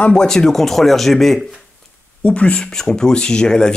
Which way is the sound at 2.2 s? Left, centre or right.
Left.